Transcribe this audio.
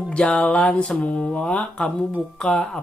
Jalan semua, kamu buka.